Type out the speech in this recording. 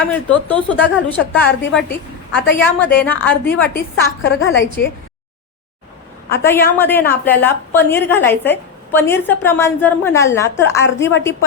मिळतो तो सुद्धा घालू शकता अर्धी वाटी. आता यामध्ये ना अर्धी वाटी साखर घालायची. आता यामध्ये ना आपल्याला पनीर घालायचंय. पनीरचं प्रमाण जर म्हणाल ना तर अर्धी वाटी.